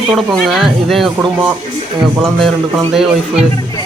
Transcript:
போங்க. இதே எங்கள் குடும்பம், எங்கள் குழந்தை, 2 குழந்தை, ஒய்ஃபு.